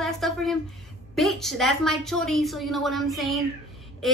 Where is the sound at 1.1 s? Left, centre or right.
Centre.